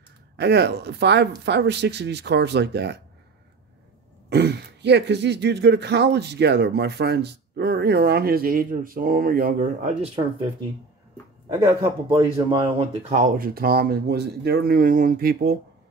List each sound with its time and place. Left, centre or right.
0.4 s speech: right
4.3 s speech: right
11.4 s speech: centre; by 15.5 s right